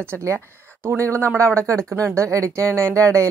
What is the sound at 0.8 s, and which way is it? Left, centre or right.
Speech, right.